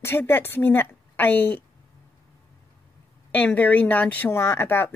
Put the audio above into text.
take that to mean that I am very nonchalant about